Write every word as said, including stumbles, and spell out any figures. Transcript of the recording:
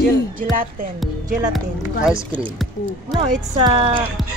Gel- gelatin. Gelatin. Ice cream. No, it's uh,